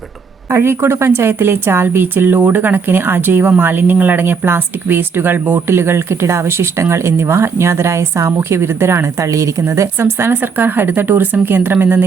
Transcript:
അഴീക്കോട് പഞ്ചായത്തിലെ ചാൽ ബീച്ചിൽ ലോഡ് കണക്കിന് അജൈവ മാലിന്യങ്ങളടങ്ങിയ പ്ലാസ്റ്റിക് വേസ്റ്റുകൾ, ബോട്ടിലുകൾ, കെട്ടിടാവശിഷ്ടങ്ങൾ എന്നിവ അജ്ഞാതരായ സാമൂഹ്യ വിരുദ്ധരാണ് തള്ളിയിരിക്കുന്നത്. സംസ്ഥാന സർക്കാർ ഹരിത ടൂറിസം കേന്ദ്രം എന്ന